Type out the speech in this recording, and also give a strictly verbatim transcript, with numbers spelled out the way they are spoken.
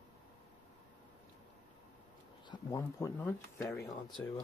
Is that one point nine? Very hard to. Uh,